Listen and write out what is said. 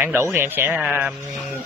Đủ thì em sẽ.